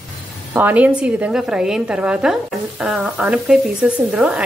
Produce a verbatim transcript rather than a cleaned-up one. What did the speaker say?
Onions ఈ విధంగా fry అయిన తర్వాత ఆనపకాయ పీసెస్ ఇందులో.